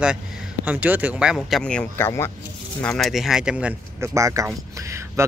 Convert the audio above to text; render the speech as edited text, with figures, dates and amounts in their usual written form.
Thôi. Hôm trước thì con bán 100.000 một cọng á, mà hôm nay thì 200.000 được 3 cọng. Và.